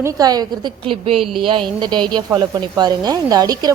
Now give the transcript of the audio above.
துணி காய வைக்கிறதுக்கு கிளிப்பே இல்லையா? இந்த ஐடியா ஃபாலோ பண்ணி பாருங்கள். இந்த அடிக்கிற